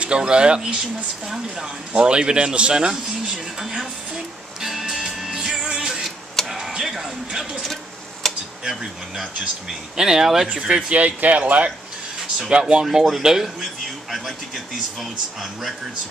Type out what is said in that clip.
Go to that, or leave it in the center. To everyone, not just me. Anyhow, that's your 58 Cadillac. So got one more to do. With you, I'd like to get these votes on record. So.